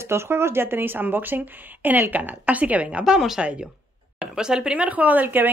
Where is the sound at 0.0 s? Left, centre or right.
Centre.